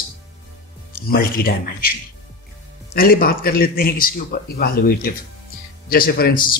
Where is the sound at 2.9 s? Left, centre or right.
Left.